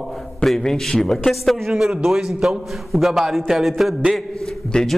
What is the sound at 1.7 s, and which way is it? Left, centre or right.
A man's voice, centre.